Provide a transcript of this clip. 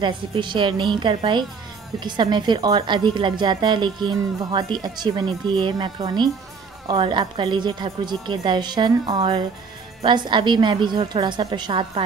Recipe share नहीं कर पाई क्योंकि समय फिर और अधिक लग जाता है, लेकिन बहुत ही अच्छी बनी थी ये मैक्रोनी। और आप कर लीजिए ठाकुर जी के दर्शन। और बस अभी मैं भी थोड़ा सा प्रसाद पा।